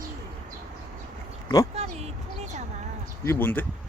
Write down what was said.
어? 색깔이 틀리잖아. 이게 뭔데?